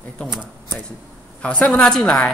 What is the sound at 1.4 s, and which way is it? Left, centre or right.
Speech, centre.